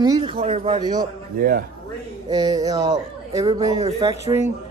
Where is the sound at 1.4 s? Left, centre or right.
Right.